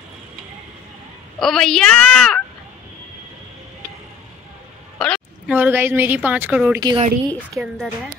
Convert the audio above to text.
ओ भैया। और गाइस मेरी 5 करोड़ की गाड़ी इसके अंदर है।